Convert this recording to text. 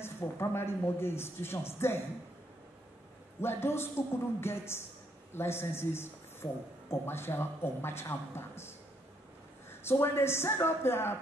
For primary mortgage institutions then were those who couldn't get licenses for commercial or merchant banks. So when they set up their